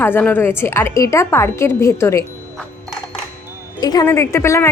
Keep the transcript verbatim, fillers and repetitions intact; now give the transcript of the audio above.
সাজানো রয়েছে, আর এটা পার্কের ভেতরে। এখানে দেখতে পেলাম।